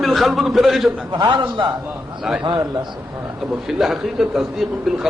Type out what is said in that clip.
Bill கல்புக்கு பிறகு சொன்னாங்க. சுப்ஹானல்லாஹ். அப்ப ஃபில் ஹகீகத் தஸ்தீக்கும் பில்.